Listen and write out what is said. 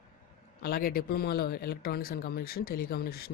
అలాగే డిప్లొమాలో electronics and communication, telecommunication.